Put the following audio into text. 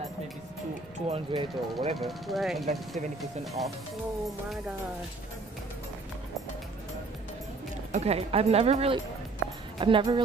Maybe it's 200 or whatever. Right. And like 70% off. Oh my god. Okay, I've never really